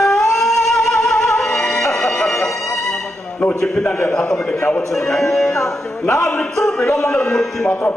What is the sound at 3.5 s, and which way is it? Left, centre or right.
A man's voice, centre.